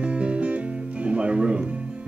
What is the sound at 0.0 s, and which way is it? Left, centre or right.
Guitar, right.